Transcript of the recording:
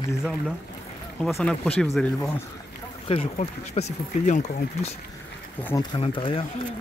Des arbres là. On va s'en approcher, vous allez le voir. Après, je crois que je sais pas s'il faut payer encore en plus pour rentrer à l'intérieur.